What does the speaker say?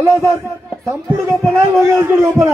మళ్ళీసారి సంపుడు గొప్పనా, లొంగేసుకుడు గొప్పనా?